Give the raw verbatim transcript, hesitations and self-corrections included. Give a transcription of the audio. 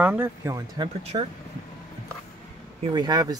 Thermometer, fuel and temperature. Here we have is